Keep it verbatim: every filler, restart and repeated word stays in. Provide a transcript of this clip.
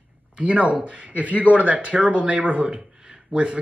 You know, if you go to that terrible neighborhood with the